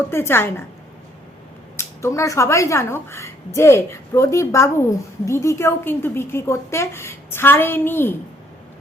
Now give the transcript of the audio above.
করতে চায় না। তোমরা সবাই জানো যে প্রদীপ বাবু দিদিকেও কিন্তু বিক্রি করতে ছাড়েনি।